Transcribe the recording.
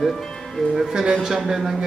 Feleğin çemberinden.